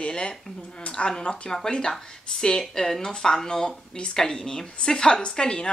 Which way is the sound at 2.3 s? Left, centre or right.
Centre.